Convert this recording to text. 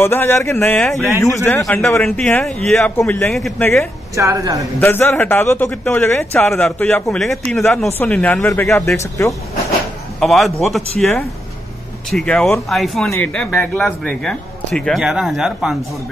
14,000 के नए हैं, ये यूज्ड है, अंडर वारंटी है। ये आपको मिल जाएंगे कितने के? 4,000। 10,000 हटा दो तो कितने हो जाएंगे? 4,000। तो ये आपको मिलेंगे 3,999 रुपए के। आप देख सकते हो, आवाज बहुत अच्छी है। ठीक है, और आईफोन 8 है, back glass break है। ठीक है, 11,500 रुपए।